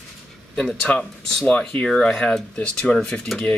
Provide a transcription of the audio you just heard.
In the top slot here, I had this 250 gig.